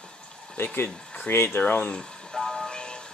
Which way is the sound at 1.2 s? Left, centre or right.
Left.